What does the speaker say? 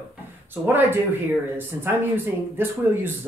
So what I do here is, since I'm using, this wheel uses